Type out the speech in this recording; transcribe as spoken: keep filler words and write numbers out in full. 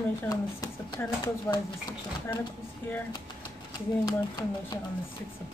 Information on the Six of Pentacles. Why is the Six of Pentacles here? Give me more information on the Six of